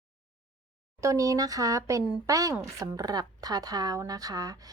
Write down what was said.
ตัวนี้นะคะเป็นแป้งสำหรับทาเท้านะคะ